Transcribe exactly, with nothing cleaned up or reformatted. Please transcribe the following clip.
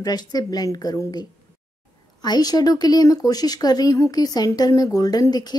Brush से blend करूंगी। Eye shadow के लिए मैं कोशिश कर रही हूँ कि सेंटर में गोल्डन दिखे।